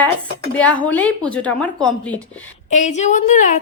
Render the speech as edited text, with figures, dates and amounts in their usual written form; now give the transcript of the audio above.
ব্যাস, দেয়া হলেই পুজোটা আমার কমপ্লিট। এই যে বন্ধুরা,